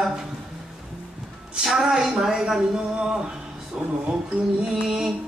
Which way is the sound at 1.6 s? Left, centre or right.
Centre.